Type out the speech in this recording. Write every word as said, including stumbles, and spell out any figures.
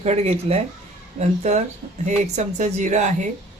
तिखट घेतलं आहे. नंतर हे एक चमचा जिरं आहे.